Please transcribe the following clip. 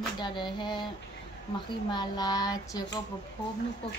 မ့ၢ်ဒါဒီးဟဲ မၤဃံမၤလၤ စၢၤကီးပဖိမုၣ်ဖိ